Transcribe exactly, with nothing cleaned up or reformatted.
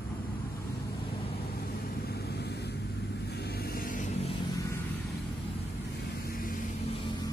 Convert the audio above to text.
(no speech)